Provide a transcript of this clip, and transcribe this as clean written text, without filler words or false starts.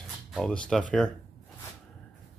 All this stuff here.